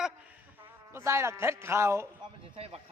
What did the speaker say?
บ่ใส่ดอกเท็ดข้าว ว่ามันสิใส่บัก